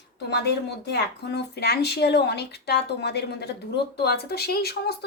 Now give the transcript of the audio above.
তোমাদের মধ্যে এখনও ফিনান্সিয়ালও অনেকটা তোমাদের মধ্যে একটা দূরত্ব আছে। তো সেই সমস্ত।